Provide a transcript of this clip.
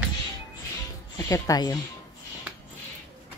Akyat tayo.